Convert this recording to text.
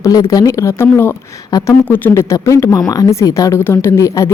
లేదు కానీ రథంలో అత్తమ్మ కూర్చుంటే తప్పేంటి మామ అని సీత అడుగుతుంటుంది. అది.